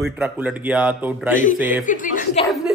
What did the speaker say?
कोई ट्रक उलट गया तो ड्राइव सेफ।